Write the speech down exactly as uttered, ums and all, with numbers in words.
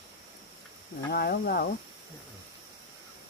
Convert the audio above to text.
Det er jo det òg.